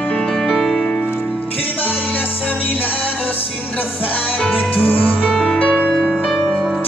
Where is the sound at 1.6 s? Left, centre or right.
Left.